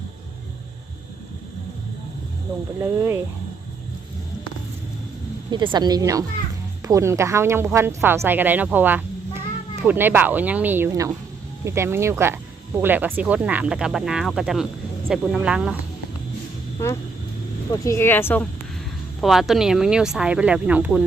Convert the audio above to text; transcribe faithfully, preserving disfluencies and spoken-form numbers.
ลงไปเลย มีแต่สำนีพี่น้อง พุ่นกับเฮายังบ่ทันฝ่าใส่ก็ได้เนาะเพราะว่า พุ่นในเบายังมีอยู่พี่น้องมีแต่มันนิ้วกะปลูกแล้วก็สิหดน้ำแล้วก็บัดนาเฮาก็จะใส่ปุ่นน้ำลังเนาะ ฮะ พวกขี้แกส้ม เพราะว่าต้นนี้มันนิ้วใส่ไปแล้วพี่น้องพุ่น